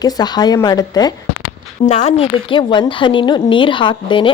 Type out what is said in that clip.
ಸಹಾಯ ಮಾಡುತ್ತೆ. ನಾನು ಇದಕ್ಕೆ ಒಂದು ಹನಿನೂ ನೀರು ಹಾಕ್ದೇನೆ.